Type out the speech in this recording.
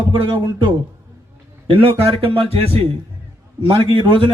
ఉంటూ ఎన్నో కార్యక్రమాలు చేసి మనకి ఈ రోజున.